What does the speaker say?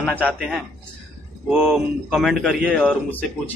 चाहते हैं वो कमेंट करिए और मुझसे पूछिए।